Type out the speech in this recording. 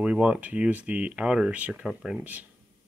We want to use the outer circumference.